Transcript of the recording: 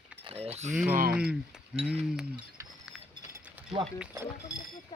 Awesome.